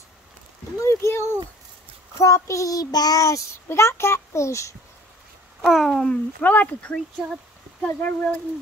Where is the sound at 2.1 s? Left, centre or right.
Left.